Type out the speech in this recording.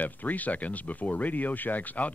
Have 3 seconds before Radio Shack's out.